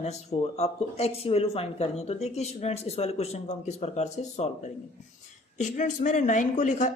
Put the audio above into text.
4। आपको x की value find करनी है। तो देखिए स्टूडेंट्स, इस वाले क्वेश्चन को हम किस प्रकार से सॉल्व करेंगे। स्टूडेंट्स, मैंने 9 को लिखा।